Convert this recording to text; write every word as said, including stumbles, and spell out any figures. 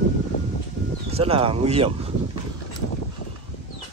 Rất là nguy hiểm.